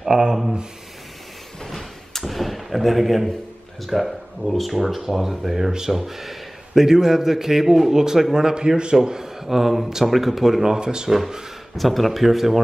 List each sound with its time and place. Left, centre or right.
0.3 s a man's voice: centre
1.7 s a sound: centre
3.8 s a man's voice: centre
8.5 s a man's voice: right; by 10.8 s centre
10.8 s a man's voice: right
11.1 s a man's voice: centre
11.7 s speech: centre